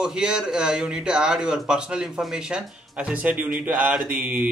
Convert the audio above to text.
Here you need to add your personal information. As I said, you need to add the